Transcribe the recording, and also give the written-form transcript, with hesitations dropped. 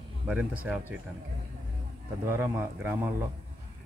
మరింత సేవ చేయడానికి, తద్వారా మా గ్రామాల్లో.